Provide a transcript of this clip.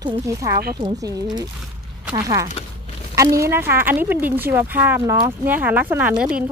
ถุงสีขาวกับถุงสี นะคะ อันนี้นะคะ อันนี้เป็นดินชีวภาพเนาะเนี่ยค่ะ ลักษณะเนื้อดิน